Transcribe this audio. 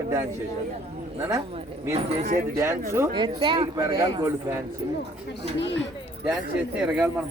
Dance చేశారు నానా. మీరు చేసేది డ్యాన్స్, మీకు పెరగాలి gold fans. Dance చేస్తే ఎరగాలి మనం.